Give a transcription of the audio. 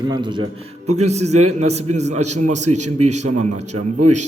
Ercüment Hoca. Bugün size nasibinizin açılması için bir işlem anlatacağım. Bu